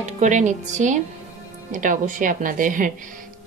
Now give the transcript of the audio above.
করে নিচ্ছি। এটা অবশ্যই আপনাদের।